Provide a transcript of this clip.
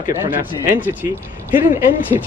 Entity. Hidden entity.